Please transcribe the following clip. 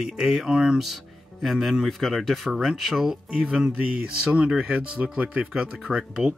The A-arms, and then we've got our differential. Even the cylinder heads look like they've got the correct bolt